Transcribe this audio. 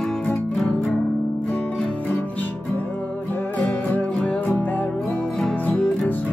Along. And she wheeled her wheelbarrow through the